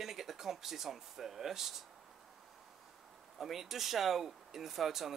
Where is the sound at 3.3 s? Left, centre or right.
Centre.